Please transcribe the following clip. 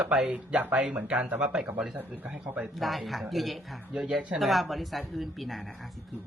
ไปอยากไปเหมือนกันแต่ว่าไปกับบริษัทอื่นก็ให้เขาไป ได้ค่ะ เยอะแยะค่ะ เยอะแยะใช่ไหม แต่ว่าบริษัทอื่นปีหน้านะอาจสิถือ